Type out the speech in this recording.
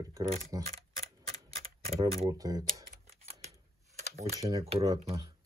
Прекрасно работает. Очень аккуратно.